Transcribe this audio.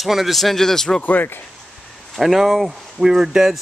Just wanted to send you this real quick. I know we were dead.